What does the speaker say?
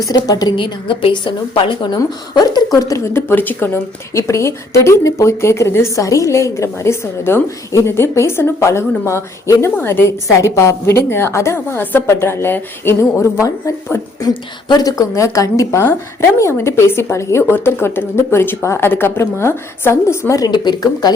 அவசரப்படுறீங்க, நாங்க பேசணும் பழகணும், ஒருத்தருக்கு ஒருத்தர் வந்து புரிஞ்சுக்கணும், இப்படி திடீர்னு போய் கேட்கறது சரியில்லைங்கிற மாதிரி சொன்னதும், என்னது பேசணும் பழகணுமா, என்னமா அது, சரிப்பா விடுங்க, அதான் அவன் ஆசைப்படுறாள், இன்னும் ஒரு 1 மந்த் பொறுத்துக்கோங்க, கண்டிப்பா ரம்யா வந்து பேசி பழகி ஒருத்தருக்கு ஒருத்தர் வந்து புரிஞ்சுப்பா, அதுக்கப்புறமா சந்தோஷமா ரெண்டு பேருக்கும்.